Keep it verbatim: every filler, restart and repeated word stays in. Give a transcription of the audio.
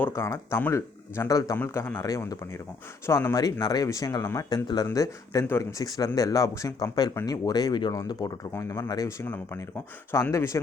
ஃபோர்க்கான Tamil general தமிழுக்காக நிறைய வந்து பண்ணியிருக்கோம். ஸோ அந்த மாதிரி நிறைய விஷயங்கள் நம்ம டென்த்துலேருந்து டென்த் வரைக்கும் சிக்ஸ்த்லேருந்து எல்லா புக்ஸையும் கம்பைல் பண்ணி ஒரே வீடியோவில் வந்து போட்டுட்ருக்கோம். இந்த மாதிரி நிறைய விஷயங்கள் நம்ம பண்ணியிருக்கோம். ஸோ அந்த விஷயங்கள்.